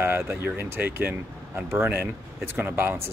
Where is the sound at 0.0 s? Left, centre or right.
Right.